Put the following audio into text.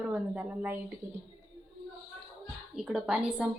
बंद झाला, लाईट गेली. इकडं पाणी संप.